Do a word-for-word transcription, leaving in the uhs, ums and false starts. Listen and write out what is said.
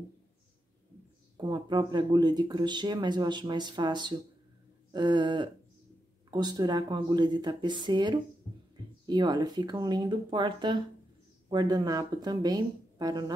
Com a própria agulha de crochê, mas eu acho mais fácil uh, costurar com agulha de tapeceiro. E olha, fica um lindo porta-guardanapo também para o